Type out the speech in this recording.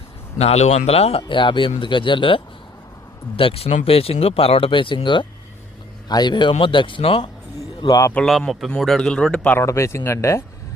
458 గజాలు, దక్షిణం facing, పరవట facing. Highway ఏమో దక్షిణం, లోపల 33 అడుగుల రోడ్డు, పరవట ఫేసింగ్ అండి.